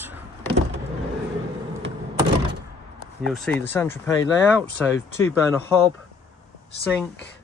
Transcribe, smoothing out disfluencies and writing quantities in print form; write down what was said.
You'll see the St Tropez layout, so two burner hob, sink,